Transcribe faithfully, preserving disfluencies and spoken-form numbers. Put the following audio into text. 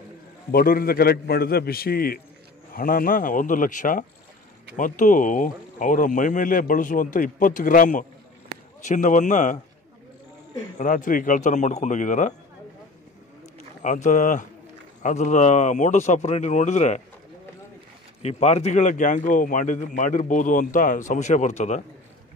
ಬಡವರಿಂದ collect ಮಾಡಿದ ಬಿಸಿ ಹಣನ ಒಂದು ಲಕ್ಷ ಮತ್ತು ಅವರ ಮೈ ಮೇಲೆ ಬಳಸುವಂಥ ಇಪ್ಪತ್ತು ಗ್ರಾಮ್ ಚಿನ್ನವನ್ನು ರಾತ್ರಿ ಕಳ್ತನ ಮಾಡ್ಕೊಂಡು ಹೋಗಿದ್ದಾರೆ. ಆ ಥರ ಅದರ ಮೋಡಸ್ ಆಪರೇಟಿ ನೋಡಿದರೆ ಈ ಪಾರ್ಟಿಗಳ ಗ್ಯಾಂಗು ಮಾಡಿದ ಮಾಡಿರ್ಬೋದು ಅಂತ ಸಂಶಯ ಬರ್ತದೆ.